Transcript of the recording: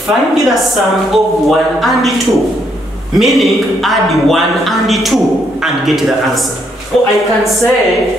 Find the sum of 1 and 2, meaning add 1 and 2 and get the answer. Or I can say